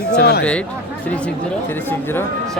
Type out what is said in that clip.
78 360 360।